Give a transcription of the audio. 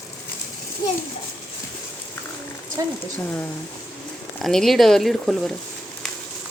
छान आहे. हां, आणि लीड खोल बरं.